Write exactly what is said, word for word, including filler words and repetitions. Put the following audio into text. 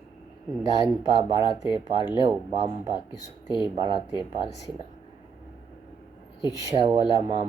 ডান পা বাড়াতে পারলেও বাম পা কিছুতেই বাড়াতে পারছি না। রিকশাওয়ালা মামা।